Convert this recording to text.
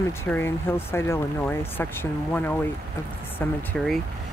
Cemetery in Hillside, Illinois, section 108 of the cemetery.